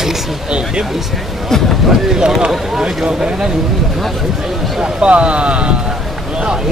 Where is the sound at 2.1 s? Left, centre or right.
Centre.